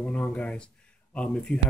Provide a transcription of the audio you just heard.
Going on, guys? If you have